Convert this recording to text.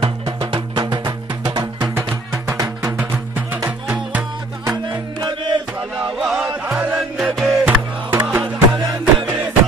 صلوات على النبي، صلوات على النبي.